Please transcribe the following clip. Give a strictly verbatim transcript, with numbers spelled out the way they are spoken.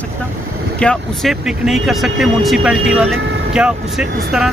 सकता? क्या उसे पिक नहीं कर सकते म्यूनसिपैलिटी वाले? क्या उसे उस तरह?